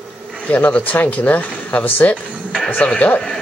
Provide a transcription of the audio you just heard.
Get another tank in there, have a sip, let's have a go.